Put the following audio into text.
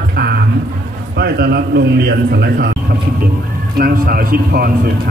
3 ป้ายตลักโรงเรียนสารคามทับ11นางสาวชิดพรสุขา